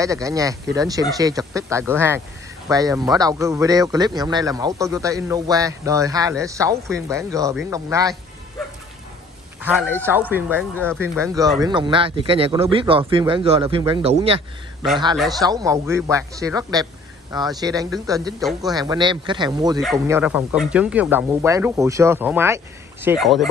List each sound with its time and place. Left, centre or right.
0.0 s a man's voice: centre
9.9 s a man's voice: centre
19.8 s a man's voice: centre